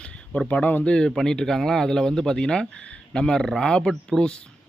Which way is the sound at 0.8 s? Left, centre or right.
Left.